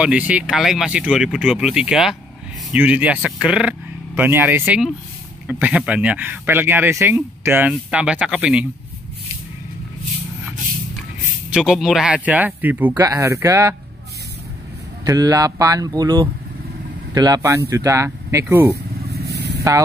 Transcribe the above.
Kondisi kaleng masih 2023, unitnya seger, bannya racing, bannya, peleknya racing dan tambah cakep ini. Cukup murah aja, dibuka harga 88 juta nego. Tahun.